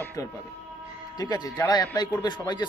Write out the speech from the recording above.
Software পাবে, ঠিক আছে? যারা অ্যাপ্লাই করবে সবাই যে।